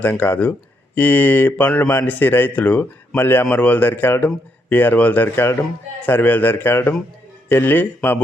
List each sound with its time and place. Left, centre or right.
0.0 s speech: left